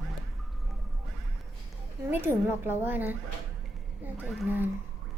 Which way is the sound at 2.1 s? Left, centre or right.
Centre.